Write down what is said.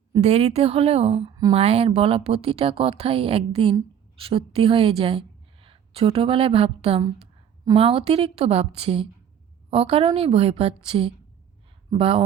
দেরিতে হলেও মায়ের বলা প্রতিটা কথাই একদিন সত্যি হয়ে যায়। ছোটবেলায় ভাবতাম মা অতিরিক্ত ভাবছে, অকারণেই ভয় পাচ্ছে বা।